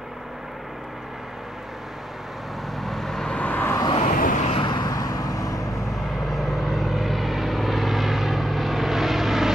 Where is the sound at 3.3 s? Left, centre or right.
Left.